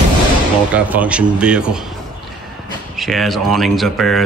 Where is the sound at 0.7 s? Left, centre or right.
Centre.